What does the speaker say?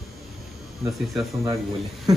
Da sensação da agulha.